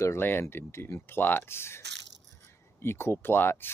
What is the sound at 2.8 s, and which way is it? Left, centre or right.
Speech, left.